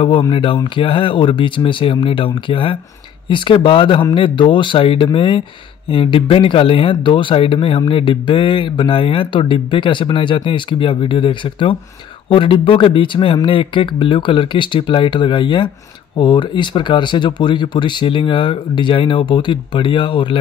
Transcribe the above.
वो हमने डाउन किया है और बीच में से हमने डाउन किया है। इसके बाद हमने दो साइड में डिब्बे निकाले हैं, दो साइड में हमने डिब्बे बनाए हैं। तो डिब्बे कैसे बनाए जाते हैं इसकी भी आप वीडियो देख सकते हो। और डिब्बों के बीच में हमने एक एक ब्लू कलर की स्ट्रिप लाइट लगाई है और इस प्रकार से जो पूरी की पूरी सीलिंग है, डिज़ाइन है, वो बहुत ही बढ़िया और।